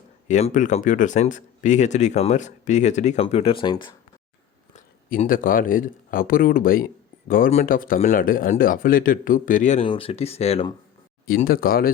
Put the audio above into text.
MPhil Computer Science, PhD Commerce, PhD Computer Science. இந்த college approved by Government of Tamil Nadu and affiliated to Periyar University, Salem. இந்த college.